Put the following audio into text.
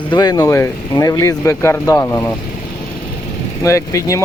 Здвинули, не вліз би кардан воно. Ну, як піднімав.